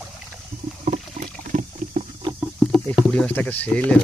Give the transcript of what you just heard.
এই পুঁটি মাছটাকে সেই।